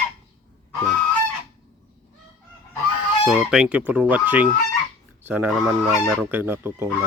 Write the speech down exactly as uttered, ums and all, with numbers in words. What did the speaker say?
Yan. So thank you for watching. Sana naman na uh, meron kayo natutunan.